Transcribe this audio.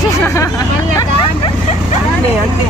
ಅನ್ನೆ ಅನ್ನೆ.